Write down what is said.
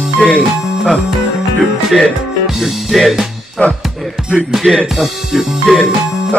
Game. You can get it, you can get it, you can get it, you can get it.